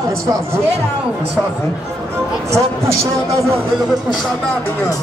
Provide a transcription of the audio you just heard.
Faz favor. Geral. Faz favor. Só puxou a da avó dele, eu vou puxar da minha.